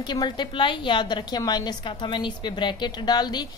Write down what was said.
की मल्टीप्लाई, याद रखिए माइनस का था, मैंने इस पे ब्रैकेट डाल दी।